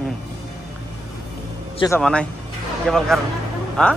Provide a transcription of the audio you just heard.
के छ भनाइ? केवल कारण?